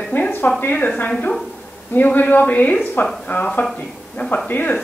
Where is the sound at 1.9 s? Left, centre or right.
Left.